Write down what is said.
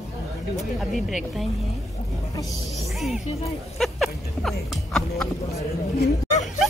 अभी break time है।